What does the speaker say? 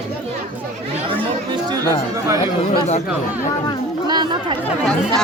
না না থাক।